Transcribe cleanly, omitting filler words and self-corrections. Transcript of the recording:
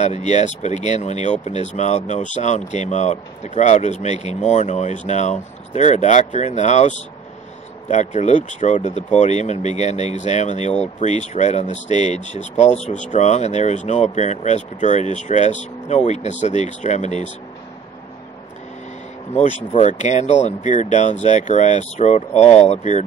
Nodded yes, but again when he opened his mouth, no sound came out. The crowd was making more noise now. Is there a doctor in the house? Dr. Luke strode to the podium and began to examine the old priest right on the stage. His pulse was strong, and there was no apparent respiratory distress, no weakness of the extremities. He motioned for a candle and peered down Zacharias' throat. All appeared